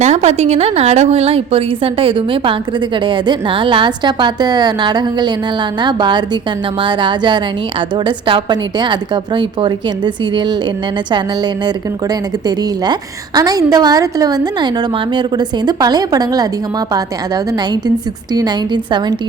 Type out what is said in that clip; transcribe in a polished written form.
நான் பார்த்தீங்கன்னா நாடகம் எல்லாம் இப்போ ரீசெண்டாக எதுவுமே பார்க்குறது கிடையாது. நான் லாஸ்ட்டாக பார்த்த நாடகங்கள் என்னெல்லாம்னா பாரதி கண்ணம்மா, ராஜா ராணி, அதோட ஸ்டாப் பண்ணிட்டேன். அதுக்கப்புறம் இப்போ வரைக்கும் எந்த சீரியல் என்னென்ன சேனலில் என்ன இருக்குன்னு கூட எனக்கு தெரியல. ஆனால் இந்த வாரத்தில் வந்து நான் என்னோடய மாமியார் கூட சேர்ந்து பழைய படங்கள் அதிகமாக பார்த்தேன். அதாவது 1960, 1970.